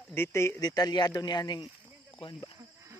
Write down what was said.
Detalyado niya ning kuan ba.